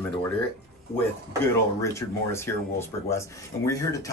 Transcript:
Order with good old Richard Morris here in Wolfsburg West, and we're here to talk.